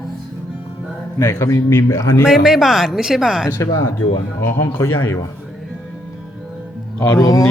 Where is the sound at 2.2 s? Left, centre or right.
Centre.